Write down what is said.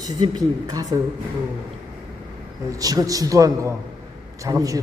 시진핑 가서 지가 지도한 거, 작업. 아니.